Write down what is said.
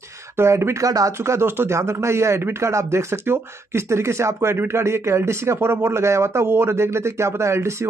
तो admit card आ चुका है दोस्तों, ध्यान रखना ये एडमिट कार्ड आप देख सकते हो किस तरीके से आपको एडमिट कार्ड, ये एलडीसी का फॉर्म और लगाया हुआ था वो और देख लेते, क्या पता एलडीसी।